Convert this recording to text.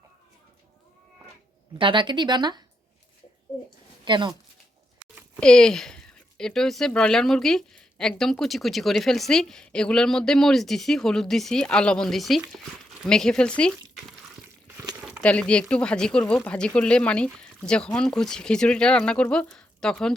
দাদাকে দিবা না কেন? এটা হচ্ছে ব্রয়লার মুরগি, একদম কুচি কুচি করে ফেলছি। এগুলোর মধ্যে মরিচ দিছি, হলুদ দিছি আর লবণ দিছি, মেখে ফেলছি। তেলে দিয়ে একটু ভাজি করব। ভাজি করলে মানে যখন খিচুড়িটা রান্না করব তখন।